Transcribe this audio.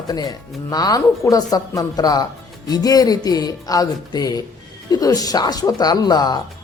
ನಾನು ಕೂಡ ಸತ್ ನಂತರ ಇದೇ ರೀತಿ ಆಗುತ್ತೆ, ಇದು ಶಾಶ್ವತ ಅಲ್ಲ.